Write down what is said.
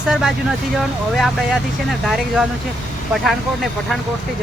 Sir બાજુ નથી જવાનું. હવે આપણે અહીંયાથી છે ને ડાયરેક્ટ જવાનું છે પઠાણકોટ ને પઠાણકોટથી.